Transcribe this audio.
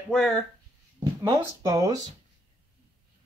Where most bows,